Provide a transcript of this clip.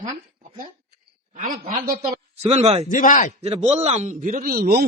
আপনি আমার ঘাড় ধরতে হবে। সুবেন ভাই। জি ভাই। যেটা বললাম ভিডিওটি লং।